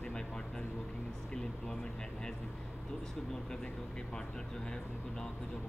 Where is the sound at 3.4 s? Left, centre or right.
Centre.